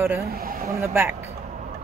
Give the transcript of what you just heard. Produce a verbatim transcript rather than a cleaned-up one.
The one in the back.